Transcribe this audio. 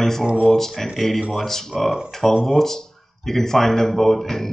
24 volts and 80 watts 12 volts. You can find them both in